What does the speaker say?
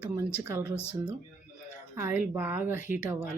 మంచి కలర్ వస్తుందో. ఆయిల్ బాగా హీట్ అవ్వాలి.